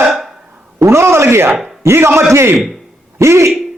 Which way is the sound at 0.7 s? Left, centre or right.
Right.